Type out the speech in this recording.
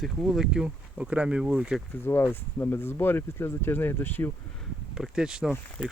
Цих вуликів, окремі вулики активізувалися на медозборі після затяжних дощів. Практично,